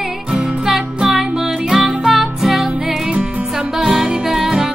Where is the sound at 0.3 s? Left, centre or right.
Centre.